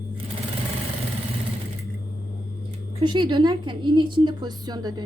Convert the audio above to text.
Köşeyi dönerken iğne içinde pozisyonda dönüyorum.